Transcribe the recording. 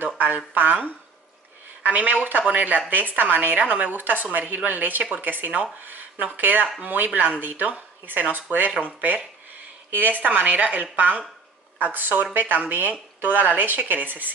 Al pan. A mí me gusta ponerla de esta manera, no me gusta sumergirlo en leche porque si no nos queda muy blandito y se nos puede romper. Y de esta manera el pan absorbe también toda la leche que necesita.